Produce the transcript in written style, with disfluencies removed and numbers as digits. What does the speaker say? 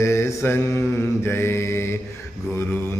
Sanjay. Guru.